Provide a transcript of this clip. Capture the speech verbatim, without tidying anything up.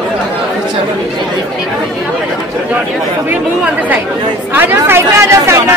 We move on the side. आ जाओ side में, आ जाओ साइड में।